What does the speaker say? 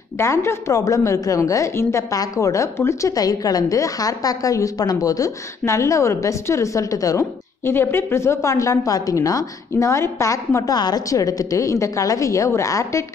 Dandruff problem இருக்கிறவங்க இந்த பேக்கோட புளிச்ச தயிர் கலந்து ஹேர் பேக்காக யூஸ் பண்ணும்போது நல்ல ஒரு பெஸ்ட்டு ரிசல்ட் தரும். இது எப்படி ப்ரிசர்வ் பண்ணலான்னு பார்த்தீங்கன்னா, இந்த மாதிரி பேக் மட்டும் அரைச்சி எடுத்துட்டு இந்த கலவையை ஒரு ஏர்டைட்